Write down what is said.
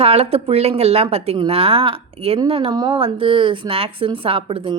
காலத்து பிள்ளைங்கள்லாம் பார்த்திங்கன்னா என்னென்னமோ வந்து ஸ்நாக்ஸுன்னு சாப்பிடுதுங்க.